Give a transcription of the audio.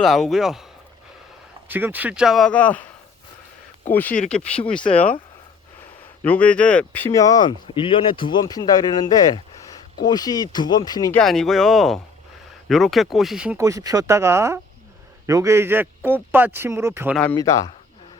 나오고요. 지금 칠자화가 꽃이 이렇게 피고 있어요. 요게 이제 피면 1년에 두 번 핀다 그러는데 꽃이 두 번 피는 게 아니고요. 요렇게 꽃이 흰 꽃이 피었다가 요게 이제 꽃받침으로 변합니다.